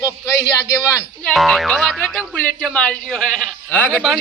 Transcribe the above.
કોક કઈ આગેવાન. લે, કઈ વાત હોય તો બુલેટ મારી ગયો હે. હા. ગટુજી.